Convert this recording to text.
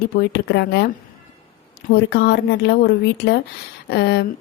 போயிட்டுருக்குறாங்க. ஒரு கார்னரில் ஒரு வீட்டில்.